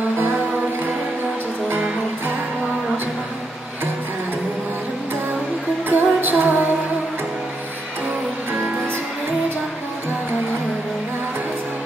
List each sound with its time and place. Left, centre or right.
5.9 s music: right